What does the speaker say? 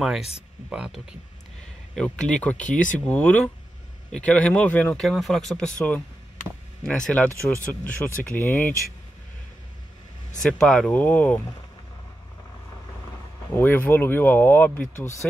Mais. Bato aqui. Eu clico aqui, seguro e quero remover, não quero mais falar com essa pessoa, né? Sei lá, deixou de ser cliente, separou ou evoluiu a óbito, sei.